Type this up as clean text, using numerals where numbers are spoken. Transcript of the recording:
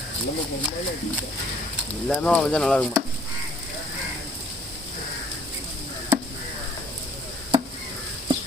எல்லாமே குழம்பா இல்லை? எல்லாமே கொஞ்சம் நல்லா இருக்கும்.